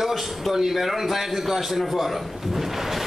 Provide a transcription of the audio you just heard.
Εντός των ημερών θα έρθει το ασθενοφόρο.